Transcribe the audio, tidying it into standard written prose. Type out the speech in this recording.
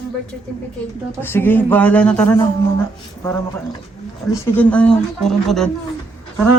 Birth certificate. Sige, bahala na, tara na muna. Para maka... Alis ka dyan, ano, meron pa din. Tara.